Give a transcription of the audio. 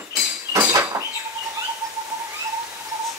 (no speech)